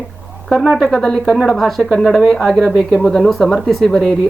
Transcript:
ಕರ್ನಾಟಕದಲ್ಲಿ ಕನ್ನಡ ಭಾಷೆ ಕನ್ನಡವೇ ಆಗಿರಬೇಕೆಂಬುದನ್ನು ಸಮರ್ಥಿಸಿ ಬರೆಯಿರಿ.